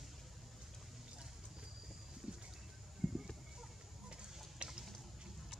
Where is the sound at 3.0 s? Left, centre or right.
Centre.